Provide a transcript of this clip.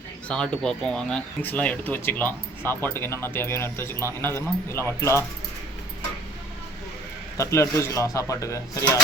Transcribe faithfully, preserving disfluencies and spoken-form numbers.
சாப்பிட்டு பார்ப்போம் வாங்க. திங்ஸ்லாம் எடுத்து வச்சுக்கலாம். சாப்பாட்டுக்கு என்னென்ன தேவையான எடுத்து வச்சுக்கலாம். என்னதும்மா இதெல்லாம் வட்டலா? தட்டில் எடுத்து வச்சுக்கலாம் சாப்பாட்டுக்கு, சரியா?